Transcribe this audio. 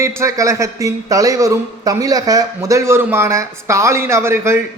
முன்னேற்ற கழகத்தின் தலைவரும் தமிழக முதல்வருமான ஸ்டாலின் அவர்கள்.